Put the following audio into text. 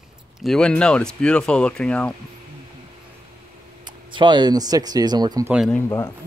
You wouldn't know it. It's beautiful looking out. It's probably in the 60s and we're complaining, but.